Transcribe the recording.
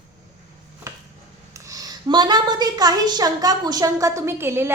मनामध्ये काही शंका कुशंका तुम्ही केलेल्या.